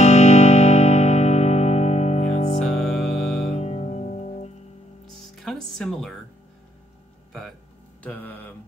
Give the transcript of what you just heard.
Yeah, it's kind of similar, but